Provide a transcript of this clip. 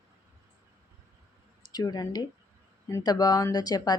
చూడండి ఎంత బాగుందో చపాతీ.